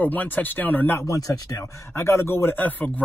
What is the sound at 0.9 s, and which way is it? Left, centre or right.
Speech, left.